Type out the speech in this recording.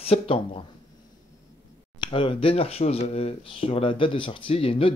Septembre. Alors, dernière chose sur la date de sortie, il y a une autre